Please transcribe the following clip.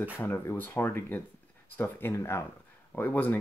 It was hard to get stuff in and out. Well, it wasn't.